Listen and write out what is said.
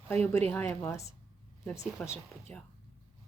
Хай оберігає вас на всіх ваших путях.